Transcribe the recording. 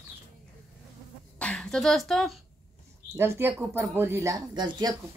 तो दोस्तों, गलतियाँ के ऊपर बोलीला, गलतियाँ के।